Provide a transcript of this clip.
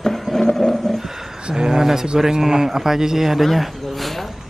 Nasi goreng apa aja sih adanya?